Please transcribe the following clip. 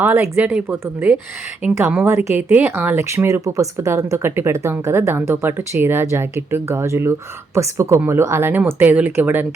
Excite అయిపోతుంది. ఇంకా అమ్మవారికి అయితే ఆ లక్ష్మీ రూపు పసుపు దారంతో కట్టి పెడతాం కదా, దాంతోపాటు చీర, జాకెట్, గాజులు, పసుపు కొమ్ములు, అలానే ముత్తైదులకి ఇవ్వడానికి.